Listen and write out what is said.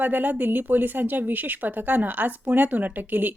दिल्ली पोलिसांच्या विशेष पथकानं आज पुण्यातून अटक केली.